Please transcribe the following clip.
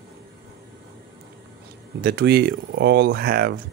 That we all have.